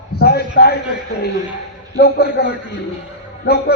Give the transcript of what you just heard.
साहेब काय करतोय, लवकर करा की लवकर.